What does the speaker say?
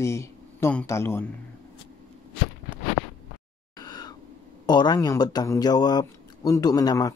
Tong Talun. Orang yang bertanggungjawab untuk menamakan.